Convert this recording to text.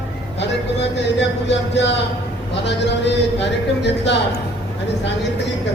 कार्यक्रमाच्या येण्यापूर्वी आमच्या बालाजीरावने कार्यक्रम घेतला आणि सांगितलं की.